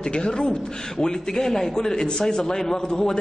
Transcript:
اتجاه ال root، والاتجاه اللي هيكون ال incisal line واخده هو ده.